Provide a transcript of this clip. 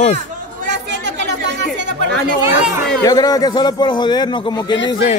Yo siento que lo están haciendo por molestar. Yo creo que solo por jodernos, como quien dice.